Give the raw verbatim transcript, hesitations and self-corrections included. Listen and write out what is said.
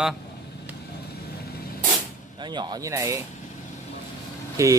Nó nhỏ như này thì.